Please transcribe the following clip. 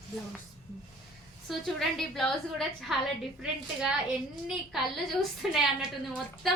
Blouse. So చూడండి, blouse కూడా చాలా డిఫరెంట్ గా ఎన్ని కళ్ళు చూస్తున్నాయి అన్నట్టుంది మొత్తం.